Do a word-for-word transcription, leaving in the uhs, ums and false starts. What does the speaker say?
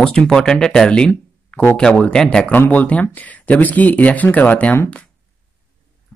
Most important है, terylene को क्या बोलते हैं, डेक्रॉन बोलते हैं। जब इसकी रिएक्शन करवाते हैं हम।